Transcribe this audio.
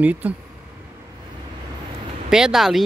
Bonito. Pedalinho.